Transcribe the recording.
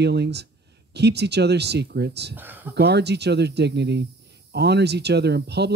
Feelings, keeps each other's secrets, guards each other's dignity, honors each other in public.